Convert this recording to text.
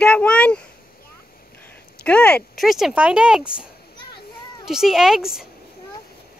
Got one? Good. Tristan, find eggs. Do you see eggs? No.